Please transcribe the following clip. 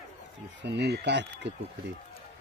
सुनील काष्ठ के पोखरी।